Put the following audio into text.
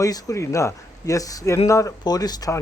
ಮೈಸೂರಿನ NR police ಠಾಣೆ.